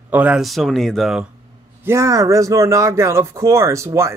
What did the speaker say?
Oh, that is so neat, though. Yeah, Reznor Knockdown, of course. Why?